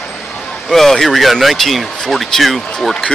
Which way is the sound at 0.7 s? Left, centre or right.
Centre.